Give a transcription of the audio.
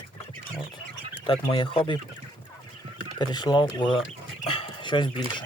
От. Так моє хобі перейшло в щось більше.